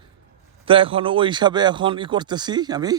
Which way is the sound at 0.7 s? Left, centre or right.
Centre.